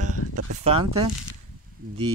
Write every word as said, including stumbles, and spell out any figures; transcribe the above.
Tappezzante di.